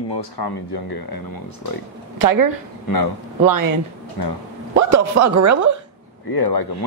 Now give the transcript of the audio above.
Most common jungle animals, like... Tiger? No. Lion? No. What the fuck, gorilla? Yeah, like a monkey.